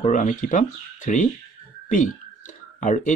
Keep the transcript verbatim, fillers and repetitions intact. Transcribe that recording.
কৰোঁ, আমি কি পাম? Three P. আৰু এই।